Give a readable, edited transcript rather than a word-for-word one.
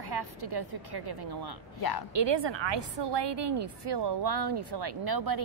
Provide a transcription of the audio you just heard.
Have to go through caregiving alone. Yeah. It isn't isolating. You feel alone. You feel like nobody